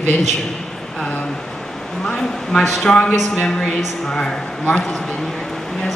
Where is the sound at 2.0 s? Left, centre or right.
Centre.